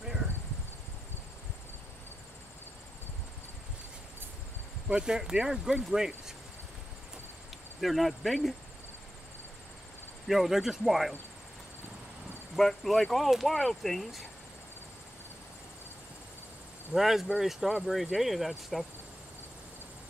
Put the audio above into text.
There. But they are good grapes. They're not big. You know, they're just wild. But like all wild things, raspberries, strawberries, any of that stuff,